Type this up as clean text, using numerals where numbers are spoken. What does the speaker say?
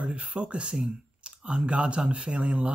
Started focusing on God's unfailing love.